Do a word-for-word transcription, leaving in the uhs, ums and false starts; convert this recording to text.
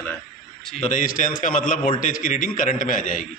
है। तो रेजिस्टेंस का मतलब वोल्टेज की रीडिंग करंट में आ जाएगी।